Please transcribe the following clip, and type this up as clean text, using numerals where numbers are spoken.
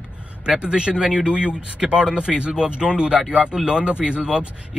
Prepositions, when you do, you skip out on the phrasal verbs. Don't do that. You have to learn the phrasal verbs.